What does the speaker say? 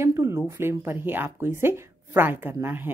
To low flame पर ही आपको इसे फ्राई करना है।